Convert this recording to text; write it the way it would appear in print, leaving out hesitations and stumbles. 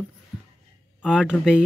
8 रुपये।